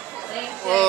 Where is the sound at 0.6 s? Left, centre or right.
Centre.